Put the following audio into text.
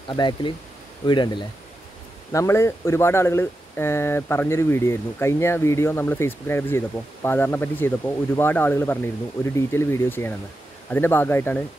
ആ ബാക്കിൽ വീട് കണ്ടില്ലേ? നമ്മൾ ഒരുപാട് ആളുകൾ പറഞ്ഞൊരു വീഡിയോ ആയിരുന്നു. കഴിഞ്ഞ വീഡിയോ നമ്മൾ ഫേസ്ബുക്കിനകത്ത് ചെയ്തപ്പോൾ, പാതാറിനെ പറ്റി ചെയ്തപ്പോൾ ഒരുപാട് ആളുകൾ പറഞ്ഞിരുന്നു ഒരു ഡീറ്റെയിൽ വീഡിയോ ചെയ്യണമെന്ന്. അതിന്റെ ഭാഗമായിട്ടാണ്.